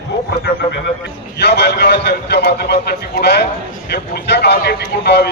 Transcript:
खूप प्रचंड मेहनत केली. या बैलगाडा शर्यतीच्या माध्यमातून टिकून आहे, हे पुढच्या काळात टिकून राहावी.